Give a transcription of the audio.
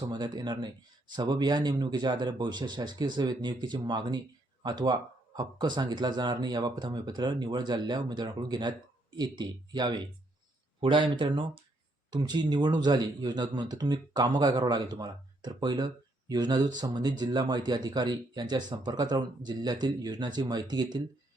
समजण्यात येणार नाही. सबब या नेमणुकीच्या आधारे भविष्यात शासकीय सेवेत नियुक्तीची मागणी अथवा हक्क सांगितला जाणार नाही. याबाबत हमीपत्र निवड झालेल्या उमेदवारांकडून घेण्यात यावे. पुढे आहे मित्रांनो, तुमची निवडणूक झाली योजनादूत म्हणून, तर तुम्ही कामं काय करावं लागेल तुम्हाला? तर पहिलं, योजनादूत संबंधित जिल्हा माहिती अधिकारी यांच्या संपर्कात राहून जिल्ह्यातील योजनांची माहिती घेतील.